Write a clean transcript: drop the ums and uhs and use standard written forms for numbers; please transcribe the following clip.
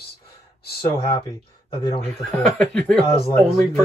So happy that they don't hate the pool. You're the I was like, only